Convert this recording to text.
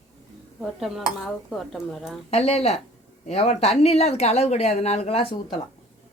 ஒரு டம்ளர் மாவுக்கு ஒரு டம்ளரா? இல்லை இல்லை, எவ்வளோ தண்ணியில் அதுக்கு அளவு கிடையாது. 4 கிளாஸ் ஊற்றலாம்.